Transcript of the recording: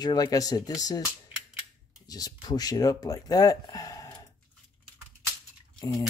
Like I said, this is, just push it up like that. And